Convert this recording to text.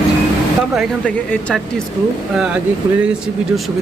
তো আমরা এখান থেকে এই চারটি স্ক্রু আগে খুলে রেখেছি ভিডিওর সুবিধা।